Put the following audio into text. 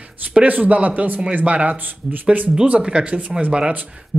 Os preços da Latam são mais baratos, os preços dos aplicativos são mais baratos.